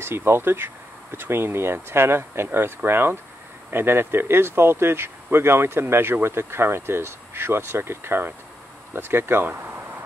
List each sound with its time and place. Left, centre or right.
0.0 s speech: right